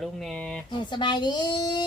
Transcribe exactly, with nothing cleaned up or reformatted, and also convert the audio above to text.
ลุงแน่ อืมสบายดี